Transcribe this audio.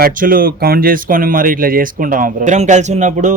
ఖర్చులు కౌంట్ చేసుకొని మరి ఇట్లా చేసుకుంటాం బ్రో. ఇద్దరం కలిసి ఉన్నప్పుడు.